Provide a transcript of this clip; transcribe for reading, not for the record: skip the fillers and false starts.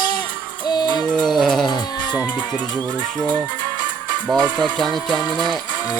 Son bitirici vuruşu. Balta kendi kendine.